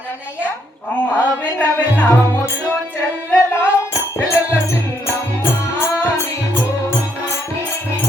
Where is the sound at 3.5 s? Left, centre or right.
Left.